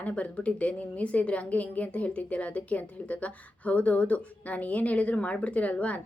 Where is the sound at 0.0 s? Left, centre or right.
Left.